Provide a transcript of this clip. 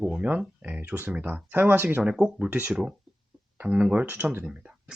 오면 좋습니다. 사용하시기 전에 꼭 물티슈로 닦는 걸 추천드립니다.